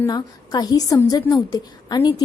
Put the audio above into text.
काही समजत नव्हते आणि.